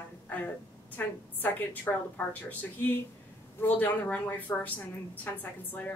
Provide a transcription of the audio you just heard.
A 10-second trail departure. So he rolled down the runway first, and then 10 seconds later,